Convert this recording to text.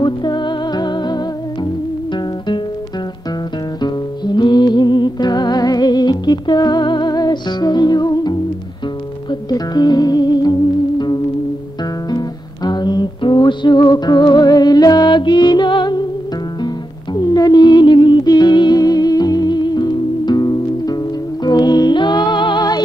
Hinihintay kita sa iyong pagdating. Ang puso ko'y lagi nang naninimdim. Kung